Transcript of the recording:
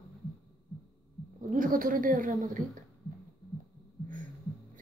Ho due giocatori del Real Madrid.